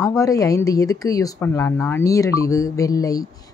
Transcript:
ஆவாரை 5 எதுக்கு யூஸ் பண்ணலான்னா நீரிழிவு, வெள்ளை.